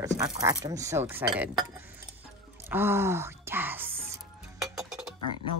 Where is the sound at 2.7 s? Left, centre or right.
Centre.